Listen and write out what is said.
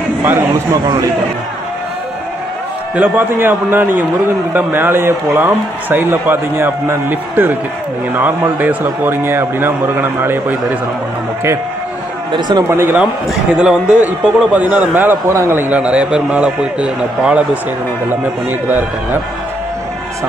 பாருங்கள், முழுசுமாக காணொலி பாருங்கள். இதில் பார்த்தீங்க அப்படின்னா நீங்கள் முருகன்கிட்ட மேலேயே போகலாம். சைடில் பார்த்தீங்க அப்படின்னா லிஃப்ட் இருக்குது. நீங்கள் நார்மல் டேஸில் போகிறீங்க அப்படின்னா முருகனை மேலேயே போய் தரிசனம் பண்ணலாம். ஓகே, தரிசனம் பண்ணிக்கலாம். இதில் வந்து இப்போ கூட பார்த்தீங்கன்னா அந்த மேலே போகிறாங்க இல்லைங்களா, நிறைய பேர் மேலே போயிட்டு அந்த பாலாபிஷேகம் இதெல்லாமே பண்ணிட்டு தான் இருக்காங்க.